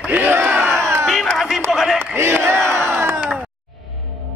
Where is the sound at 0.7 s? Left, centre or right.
Right.